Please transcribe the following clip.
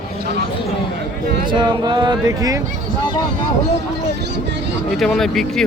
আচ্ছা, আমরা দেখি, এটা মনে হয় বিক্রি।